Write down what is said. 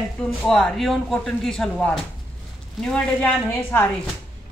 Rayon cotton की salwar, new design है सारे।